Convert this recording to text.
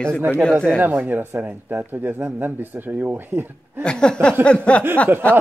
Ez neked azért nem annyira szerencs, tehát hogy ez nem biztos, hogy jó hír. Tehát.